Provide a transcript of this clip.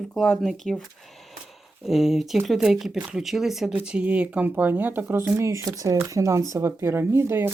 Вкладників, тих людей, які підключилися до цієї компанії. Я так розумію, що це фінансова піраміда.